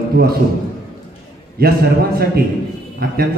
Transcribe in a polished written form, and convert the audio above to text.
असो, या सर्वांसाठी अत्यंत.